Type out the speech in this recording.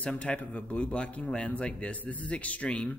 Some type of a blue blocking lens like this. This is extreme.